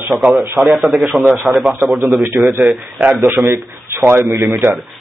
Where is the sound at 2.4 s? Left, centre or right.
Right.